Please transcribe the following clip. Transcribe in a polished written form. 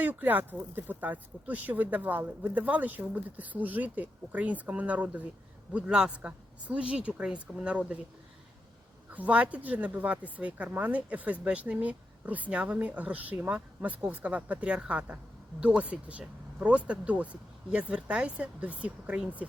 Клятву депутатську, ту, що ви давали. Ви давали, що ви будете служити українському народові. Будь ласка, служіть українському народові. Хватить же набивати свої кармани ФСБшними руснявими грошима московського патріархата. Досить вже, просто досить. Я звертаюся до всіх українців.